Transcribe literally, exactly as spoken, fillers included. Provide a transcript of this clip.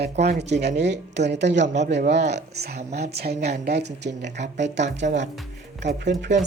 กว้างจริงๆ อันนี้ตัวนี้ต้องยอมรับเลยว่าสามารถใช้งานได้จริงๆนะครับ ไปต่างจังหวัดกับเพื่อนๆ